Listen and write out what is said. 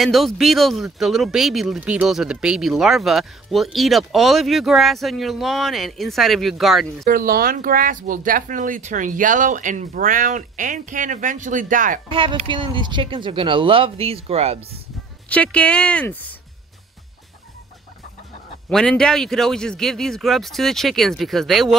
And those beetles, the little baby beetles or the baby larvae, will eat up all of your grass on your lawn and inside of your gardens. Your lawn grass will definitely turn yellow and brown and can eventually die. I have a feeling these chickens are going to love these grubs. Chickens! When in doubt, you could always just give these grubs to the chickens because they will